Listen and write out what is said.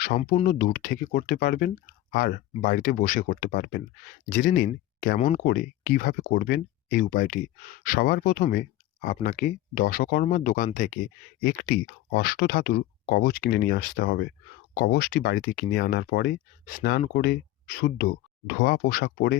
সম্পূর্ণ দূর থেকে করতে পারবেন আর বাড়িতে বসে করতে পারবেন। জেনে নিন কেমন করে কিভাবে করবেন এই উপায়টি। সবার প্রথমে আপনাকে দশকর্মার দোকান থেকে একটি অষ্টধাতুর কবচ কিনে নিয়ে আসতে হবে। কবচটি বাড়িতে কিনে আনার পরে স্নান করে শুদ্ধ ধোয়া পোশাক পরে।